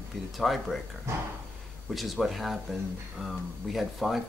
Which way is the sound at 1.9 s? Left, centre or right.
Centre.